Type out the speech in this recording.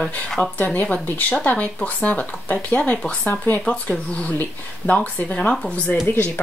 obtenir votre Big Shot à 20%, votre coupe papier à 20%, peu importe ce que vous voulez. Donc, c'est vraiment pour vous aider que j'ai